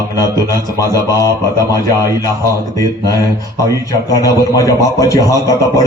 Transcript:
अंगणातूनच माझा बाप आता माझ्या आईला हाक देत नाही. आईच्या कानावर माझ्या बापाची हाक आता पडत.